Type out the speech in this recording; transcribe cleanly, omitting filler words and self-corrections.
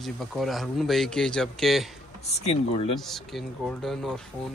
जी बकौल हारून भाई के, जबकि skin golden, skin golden और फ़ोन।